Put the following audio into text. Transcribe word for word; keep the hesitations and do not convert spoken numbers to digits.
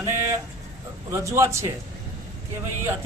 અને રજૂઆત છે કે ભાઈ.